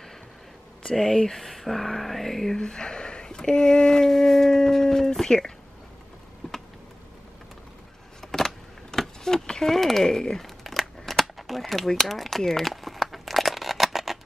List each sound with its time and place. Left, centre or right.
0.9 s speech: centre
1.4 s a sound: centre
2.6 s speech: centre
8.2 s keys jangling: centre
9.7 s speech: centre
10.4 s crumpling: centre